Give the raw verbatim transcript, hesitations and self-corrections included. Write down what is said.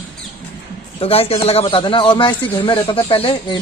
तो गाइस कैसा लगा बता देना। और मैं इसी घर में रहता था पहले।